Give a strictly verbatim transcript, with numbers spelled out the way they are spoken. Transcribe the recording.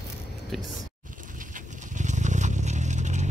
Peace.